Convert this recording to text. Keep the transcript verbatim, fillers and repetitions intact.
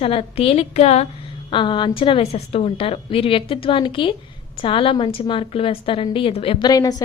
చాలా తేలిగ్గా అంచనా వేసేస్తూ ఉంటారు. వీరి వ్యక్తిత్వానికి చాలా మంచి మార్కులు వేస్తారండి ఎవరైనా సరే.